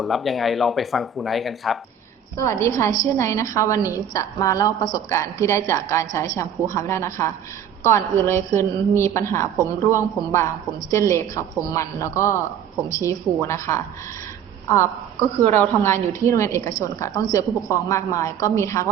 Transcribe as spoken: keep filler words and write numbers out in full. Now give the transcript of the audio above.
ลลัพธ์ยังไงลองไปฟังครูไนท์กันครับ สวัสดีค่ะ ชื่อไนท์นะคะ วันนี้จะมาเล่าประสบการณ์ที่ได้จากการใช้แชมพูฮามิล่านะคะ ก่อนอื่นเลยคือมีปัญหาผมร่วง ผมบาง ผมเส้นเล็กค่ะ ผมมัน แล้วก็ผมชี้ฟูนะคะ อ่าก็คือเราทำงานอยู่ที่โรงเรียนเอกชนค่ะ ต้องเจอผู้ปกครองมากมาย ก็มีทัก